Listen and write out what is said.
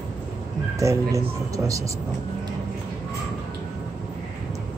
Intelligent Process.